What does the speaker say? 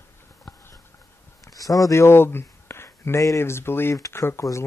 Some of the old natives believed Cook was